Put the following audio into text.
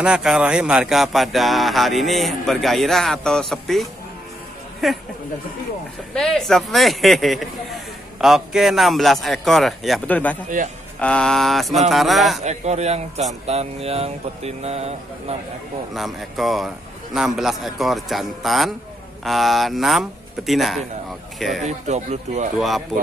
Nah, Kang Rohim, harga pada hari ini bergairah atau sepi? Sepi. Sepi. Oke, 16 ekor. Ya, betul Mas? Iya. Sementara 16 ekor yang jantan, yang betina 6 ekor. 6 ekor. 16 ekor jantan, 6 betina. Oke. Berarti 22.